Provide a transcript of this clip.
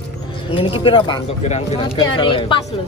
Ini iki pira, Pak? Untuk pirang-pirang. Mati hari pas lho.